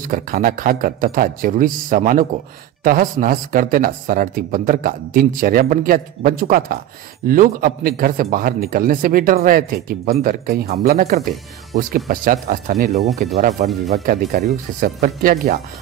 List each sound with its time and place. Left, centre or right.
0.0 s speech: right